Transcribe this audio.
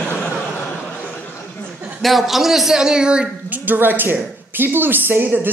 Now, I'm going to be very direct here. People who say that this